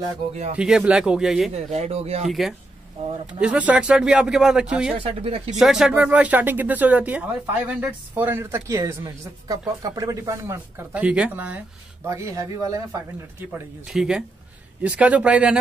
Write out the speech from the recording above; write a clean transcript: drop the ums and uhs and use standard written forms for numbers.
Black हो गया, ठीक है, ब्लैक हो गया ये, ठीक है, रेड हो गया, ठीक है। और अपना इसमें स्वेट शर्ट भी आपके पास रखी हुई है। स्वेट शर्ट भी रखी हुई है। स्वेट शर्ट में स्टार्टिंग कितने से हो जाती है? हमारे 500 400 तक की है इसमें, जैसे कपड़े पे डिपेंड करता है ठीक है। कितना है। बाकी हैवी वाले में 500 की पड़ेगी। ठीक है, इसका जो प्राइस रहने